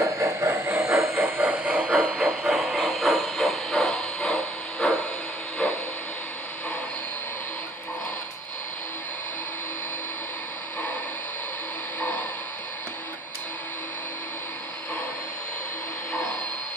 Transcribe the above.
(no speech)